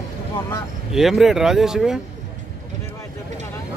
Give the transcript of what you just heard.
ఏం రేట్ రాజేష్ ఇవి?